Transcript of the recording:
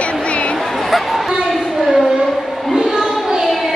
Kenzie. High School, we gonna win.